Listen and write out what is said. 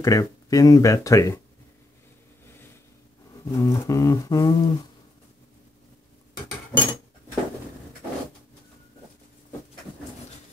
그래핀 배터리.